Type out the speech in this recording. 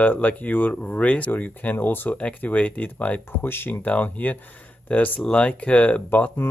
like your wrist, or you can also activate it by pushing down here. There's like a button.